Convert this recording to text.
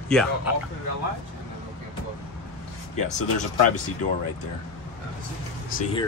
Yeah. So open the latch and then we can close. Yeah, so there's a privacy door right there. See here.